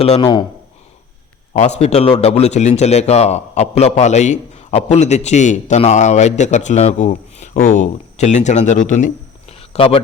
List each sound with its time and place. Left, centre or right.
0.0 s a man's voice: left
1.5 s a man's voice: left